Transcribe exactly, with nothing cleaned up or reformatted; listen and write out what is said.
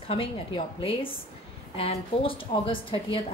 Coming at your place, and post August thirtieth.